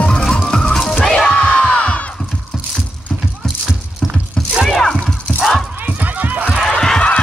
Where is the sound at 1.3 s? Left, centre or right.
Centre.